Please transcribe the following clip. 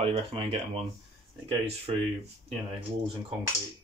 Highly recommend getting one. It goes through, you know, walls and concrete.